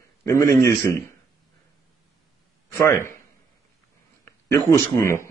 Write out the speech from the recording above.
Ne mene nyɛ sei. Fine. Yɛkɔɔ school no.